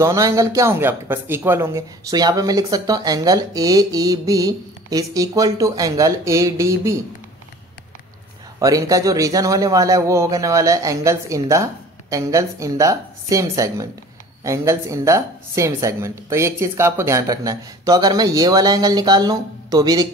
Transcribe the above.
दोनों एंगल क्या होंगे आपके पास, इक्वल होंगे। सो यहाँ पे मैं लिख सकता हूँ angle AEB is equal to angle ADB, और इनका जो रीजन होने वाला है वो होने वाला है angles in the same segment, angles in the same segment. तो एक चीज का आपको ध्यान रखना है। तो अगर मैं ये वाला एंगल निकाल लूं तो भी।